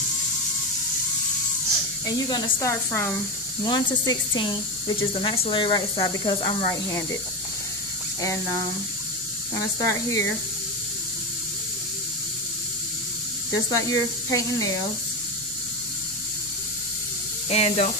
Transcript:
And you're going to start from 1 to 16, which is the maxillary right side because I'm right-handed. And I'm going to start here, just like you're painting nails. And don't